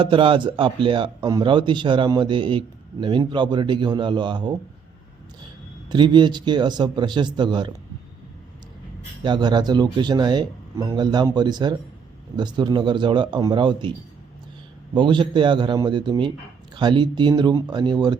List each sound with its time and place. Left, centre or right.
0.0 s a man's voice: right
5.9 s a man's voice: centre
9.2 s a man's voice: centre
14.9 s a man's voice: centre